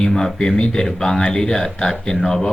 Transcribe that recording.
প্রেমীদের বাঙালিরা তাকে নবাব।